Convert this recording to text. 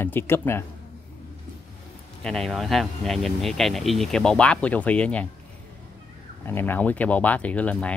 Hình chiếc cúp nè. Cây này mà bạn thấy không? Nhà nhìn cái cây này y như cây bao báp của châu Phi đó nha. Anh em nào không biết cây bao báp thì cứ lên mạng.